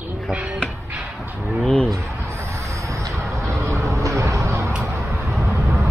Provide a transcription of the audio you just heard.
ครับ นี่